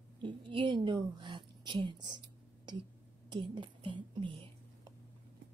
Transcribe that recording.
You don't have a chance to get defend me.